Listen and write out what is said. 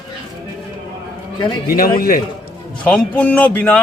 বিনামূল্যে? সম্পূর্ণ বিনা।